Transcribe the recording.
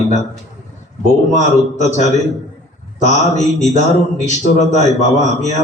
না। বৌমার অত্যাচারে, তার এই নিদারুণ নিষ্ঠুরতায় বাবা আমি আর